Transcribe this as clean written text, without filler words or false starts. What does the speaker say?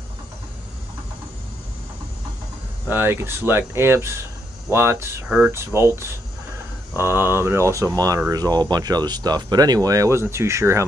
You can select amps, watts, hertz, volts, and it also monitors all a bunch of other stuff. But anyway, I wasn't too sure how